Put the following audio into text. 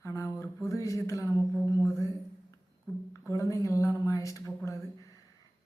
ஆனால் ஒரு பொது விஷயத்தில் நம்ம போகும்போது குழந்தைங்கள்லாம் நம்ம அழைச்சிட்டு போகக்கூடாது.